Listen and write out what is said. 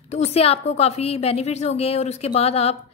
तो उससे आपको काफ़ी बेनिफिट्स होंगे और उसके बाद आप।